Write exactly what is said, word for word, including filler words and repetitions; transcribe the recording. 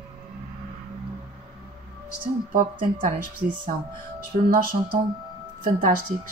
Isto é um pó que tem que estar em exposição. Os pormenores são tão fantásticos.